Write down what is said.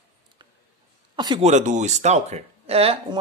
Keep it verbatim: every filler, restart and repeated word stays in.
A figura do stalker é uma